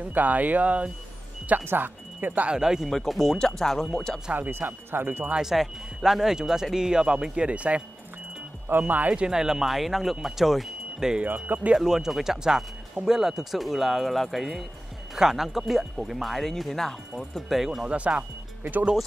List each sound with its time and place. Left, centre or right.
0.1 s speech: right
1.6 s speech: right
2.1 s speech: right
2.5 s speech: centre
3.0 s speech: centre
4.5 s speech: right
5.4 s speech: centre; by 7.8 s right
8.6 s speech: right
9.1 s speech: centre
11.2 s speech: right
11.7 s speech: centre
17.8 s speech: right